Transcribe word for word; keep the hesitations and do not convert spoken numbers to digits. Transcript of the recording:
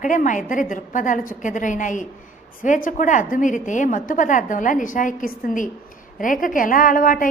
అక్కడే మా ఇద్దరి దృక్పథాలు చుక్కెదురైనాయి. స్వేచ్ఛ కూడా అద్దుమీరితే మత్తు పదార్థంలా నిషా ఎక్కిస్తుంది. రేఖకి ఎలా అలవాటై.